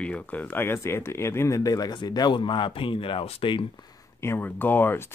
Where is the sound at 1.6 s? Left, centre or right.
Left.